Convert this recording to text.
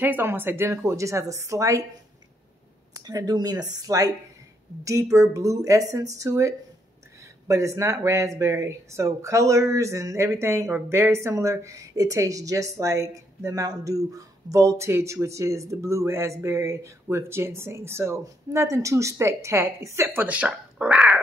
Tastes almost identical. It just has a slight, I do mean a slight, deeper blue essence to it, but it's not raspberry. So colors and everything are very similar. It tastes just like the Mountain Dew Voltage, which is the blue raspberry with ginseng. So nothing too spectacular except for the shark.